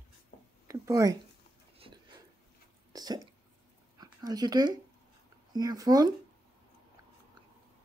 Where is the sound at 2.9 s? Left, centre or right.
Centre.